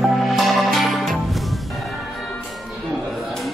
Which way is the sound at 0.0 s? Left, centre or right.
Centre.